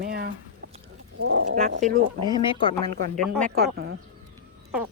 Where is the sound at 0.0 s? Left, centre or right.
Right.